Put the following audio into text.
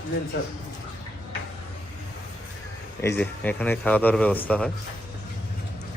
এই যে এখানে খাওয়া দাওয়ার ব্যবস্থা হয়।